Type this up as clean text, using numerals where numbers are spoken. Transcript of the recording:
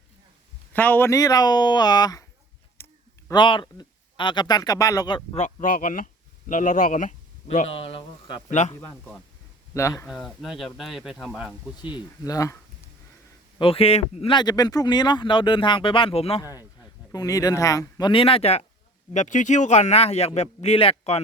เราวันนี้เรา รอ กัปตันกลับบ้านเราก็รอก่อนเนาะเรารอก่อนไหม ไม่รอเราก็กลับไป เหรอ ที่บ้านก่อน เหรอ น่าจะได้ไปทำอ่างกุชชี่ เหรอ โอเค น่าจะเป็นพรุ่งนี้เนาะเราเดินทางไปบ้านผมเนาะ ใช่ใช่ใช่ พรุ่งนี้เดินทาง วันนี้น่าจะแบบชิวๆก่อนนะ อยากแบบ relax ก่อน